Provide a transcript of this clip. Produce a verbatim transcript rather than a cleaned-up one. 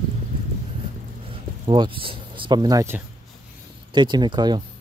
Вот, вспоминайте. Третий микрорайон.